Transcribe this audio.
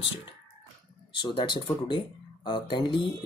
State. So that's it for today. Kindly